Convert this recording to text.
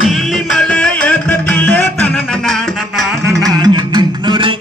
நீலிமலை ஏத்தத்திலே தனன.